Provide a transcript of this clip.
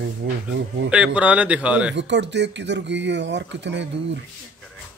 अरे पुराने दिखा रहे। विकेट देख किधर गई है यार, कितने दूर।